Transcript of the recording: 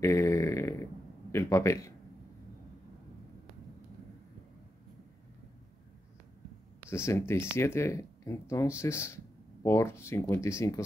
el papel. 67 entonces por 55